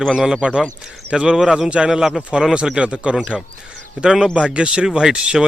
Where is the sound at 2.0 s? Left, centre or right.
Centre.